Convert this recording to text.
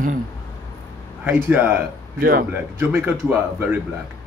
Haiti are pure black. Jamaica too are very black.